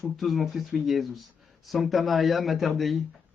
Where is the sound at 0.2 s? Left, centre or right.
Centre.